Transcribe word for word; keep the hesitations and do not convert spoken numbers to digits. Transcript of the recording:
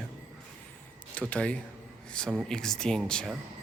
Tutaj są ich zdjęcia.